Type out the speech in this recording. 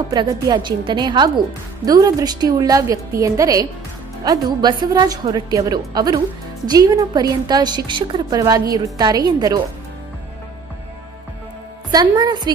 ಪ್ರಗತಿಯ ಚಿಂತನೆ ಹಾಗೂ ದೂರದೃಷ್ಟಿಯುಳ್ಳ ವ್ಯಕ್ತಿ ಎಂದರೆ ಅದು ಬಸವರಾಜ್ ಹೊರಟ್ಟಿಯವರು. ಅವರು ಜೀವನ ಪರ್ಯಂತ ಶಿಕ್ಷಕರ ಪರವಾಗಿ ಇರುತ್ತಾರೆ ಎಂದರು. ಸನ್ಮಾನ.